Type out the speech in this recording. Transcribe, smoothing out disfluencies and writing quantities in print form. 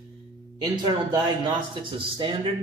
Internal diagnostics is standard.